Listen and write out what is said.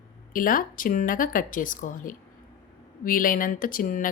ఇలా చిన్నగా కట్ చేసుకోవాలి. వీలైనంత చిన్నగా.